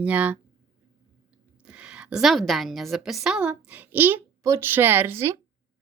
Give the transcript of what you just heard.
Завдання записала і по черзі.